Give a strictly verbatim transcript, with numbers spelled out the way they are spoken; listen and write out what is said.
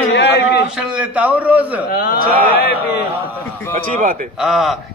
अभी ट्यूशन लेता हूँ रोज। अच्छी बात है। हाँ।